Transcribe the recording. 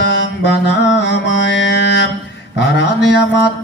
bhaṇāma he. Karaṇīyamatthakusalena